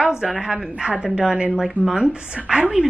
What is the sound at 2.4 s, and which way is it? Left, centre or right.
Speech, centre.